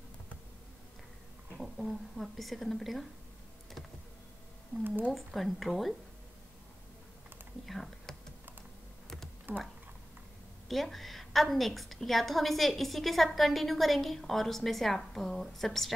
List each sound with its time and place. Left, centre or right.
1.6 s a woman's voice: centre
5.1 s a woman's voice: centre
7.6 s typing: centre
9.5 s speech: right
10.7 s a woman's voice: centre